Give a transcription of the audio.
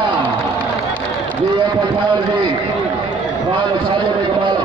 جی پٹھان جی، خان ساجد اقبال۔